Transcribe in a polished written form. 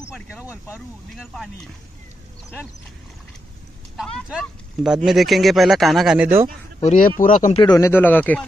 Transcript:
पडकेला वलपारू निघाल पाणी. चल टाकू चल. बाद में देखेंगे, पहला खाना खाने दो और ये पूरा कंप्लीट होने दो लगा के.